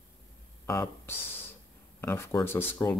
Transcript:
Apps, and of course I scroll.